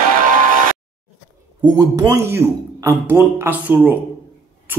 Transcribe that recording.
We will burn you and burn Aso Rock.